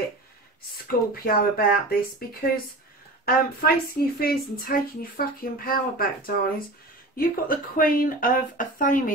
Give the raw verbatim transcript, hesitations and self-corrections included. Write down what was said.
Scorpio, about this, because um, facing your fears and taking your fucking power back, darlings. You've got the Queen of Athame.